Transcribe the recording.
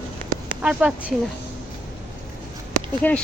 আর পাচ্ছি না। এখানে।